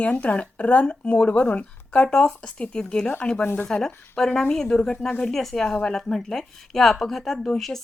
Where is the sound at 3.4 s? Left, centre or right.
Left.